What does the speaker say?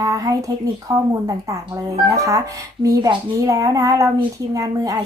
ให้เทคนิคข้อมูลต่างๆเลยนะคะ มีแบบนี้แล้วนะคะ เรามีทีมงานมืออา